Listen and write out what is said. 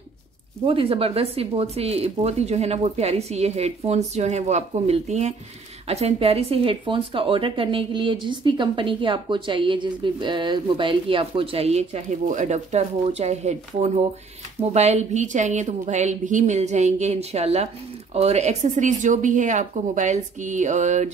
बहुत ही ज़बरदस्त सी, बहुत ही जो है ना वो प्यारी सी ये हेडफोन्स जो हैं वो आपको मिलती हैं। अच्छा, इन प्यारी सी हेडफोन्स का ऑर्डर करने के लिए जिस भी कंपनी की आपको चाहिए, जिस भी मोबाइल की आपको चाहिए, चाहे वो अडोप्टर हो चाहे हेडफोन हो, मोबाइल भी चाहिए तो मोबाइल भी मिल जाएंगे इंशाल्लाह। और एक्सेसरीज जो भी है आपको मोबाइल्स की।